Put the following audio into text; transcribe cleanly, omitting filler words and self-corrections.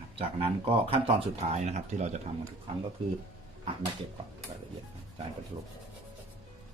จากนั้นก็ขั้นตอนสุดท้ายนะครับ ที่เราจะทำกันทุกครั้งก็คืออ่ะมาเก็บก่อนรายละเอียดอาจารย์ก็จะลบ